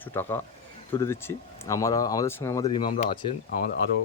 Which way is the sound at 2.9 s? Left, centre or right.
Left.